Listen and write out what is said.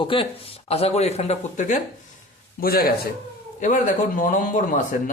ওকে, আশা করি এখানটা প্রত্যেকের বোঝা গেছে। এবার দেখো 9 নম্বর মাসের।